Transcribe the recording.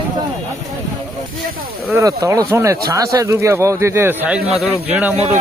મિત્રો, 366 રૂપિયા ભાવ થયો છે. સાઈઝમાં થોડુંક ઝીણા મોટું.